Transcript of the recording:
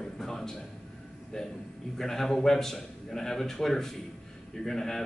Content. Then you're going to have a website, you're going to have a Twitter feed, you're going to have